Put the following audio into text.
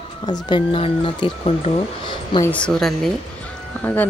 ಹಸ್ಬೆಂಡ್ನ ಅಣ್ಣ ತೀರ್ಕೊಂಡ್ರು ಮೈಸೂರಲ್ಲಿ. ಆಗ.